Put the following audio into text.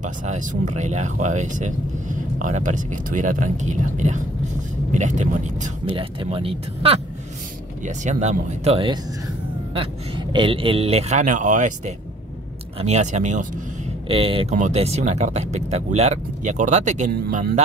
Pasada es un relajo a veces. Ahora parece que estuviera tranquila. Mirá, mirá este monito, mirá este monito. ¡Ja! Y así andamos. Esto es el lejano oeste. Amigas y amigos, como te decía, una carta espectacular. Y acordate que en